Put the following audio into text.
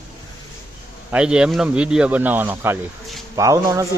આજે એમનેમ વિડીયો બનાવવાનો, ખાલી ભાવનો નથી.